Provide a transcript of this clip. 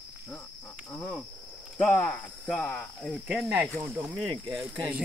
Tá, tá. Quem é João Domingo?